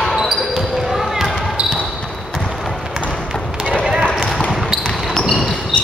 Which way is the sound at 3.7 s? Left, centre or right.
Right.